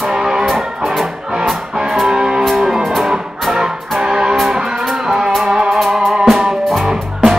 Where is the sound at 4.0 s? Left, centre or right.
Centre.